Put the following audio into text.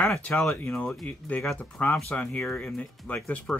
Kind of tell it, you know, they got the prompts on here, and like this person.